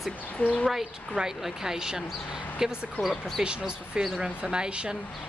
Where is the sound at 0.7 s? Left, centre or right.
Centre.